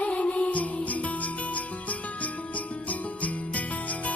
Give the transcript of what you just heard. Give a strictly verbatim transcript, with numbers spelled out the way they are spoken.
मैंने।